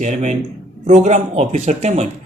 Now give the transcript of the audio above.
Chairman, programme officer તેમજ.